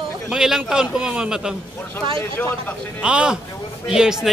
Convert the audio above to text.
Mga ilang taon po, mama to? 5. Ah, years na.